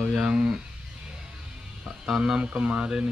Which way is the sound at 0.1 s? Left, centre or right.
Right.